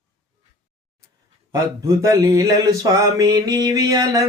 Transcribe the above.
అద్భుత లీలలు స్వామి నీవి.